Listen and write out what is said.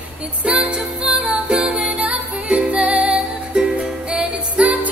It's not your fault I ruined everything, and it's not.